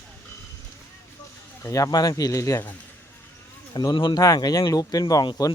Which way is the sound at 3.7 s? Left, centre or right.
Left.